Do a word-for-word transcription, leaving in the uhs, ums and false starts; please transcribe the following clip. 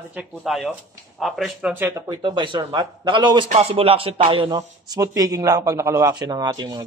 Check po tayo. Uh, fresh from setup po ito by Sir Matt. Naka lowest possible action tayo, no? Smooth picking lang pag naka low action ng ating mga